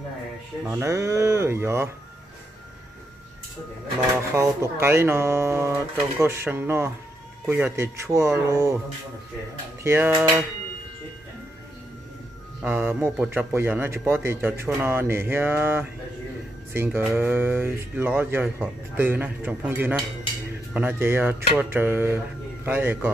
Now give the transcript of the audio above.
Nó nữa gió là hậu tụ cái nó trong có sân nó bây giờ thì chua luôn thia mua bộ chập bộ giờ nó chỉ bỏ thì cho chua nó nè ha xin cái ló giờ họ từ nè trong phong dư nè còn nó chỉ chua chờ cái có.